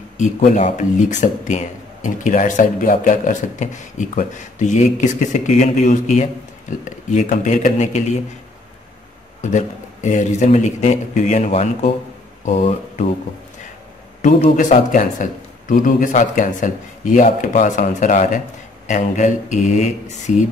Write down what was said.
Equal आप लिख सकते हैं। इनकी राइट साइड भी आप क्या कर सकते हैं, इक्वल। तो ये किस किस इक्वेशन को यूज़ किया है ये कंपेयर करने के लिए, उधर रीज़न में लिख दें इक्वेशन 1 को और 2 को, 2 2 के साथ कैंसिल, 2 2 के साथ कैंसिल, ये आपके पास आंसर आ रहा है एंगल ACB।